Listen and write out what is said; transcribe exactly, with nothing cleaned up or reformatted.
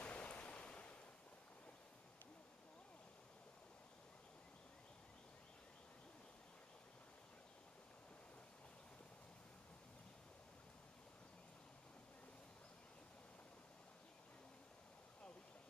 Oh, he's friendly.